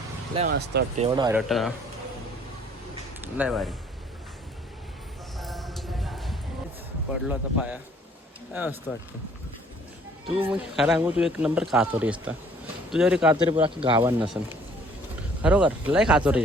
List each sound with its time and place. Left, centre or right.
0.3 s speech: right
1.0 s speech: centre
1.4 s a man's voice: centre
3.2 s speech: centre
5.4 s a sound: centre
7.1 s a man's voice: centre
10.4 s a man's voice: centre
13.3 s a man's voice: centre